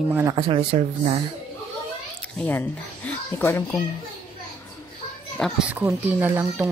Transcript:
Mga naka-reserve na. Ayan. Hindi ko alam kung tapos konti na lang tong.